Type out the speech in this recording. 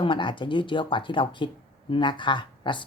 มันอาจจะยืดเยื้อกว่าที่เราคิดนะคะ